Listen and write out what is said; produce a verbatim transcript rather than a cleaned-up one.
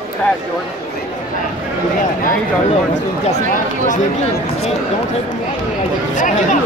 Pass, Jordan. There you go, Jordan. See, see again, you can't, don't take them lightly. Like, hey,